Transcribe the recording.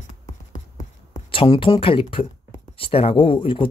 정통 칼리프 시대라고.